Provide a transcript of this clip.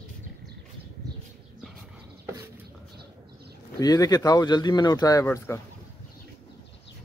तो ये देखिए था वो जल्दी मैंने उठाया बर्ड्स का।